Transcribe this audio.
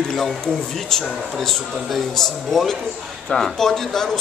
Lá um convite a um preço também simbólico e pode dar o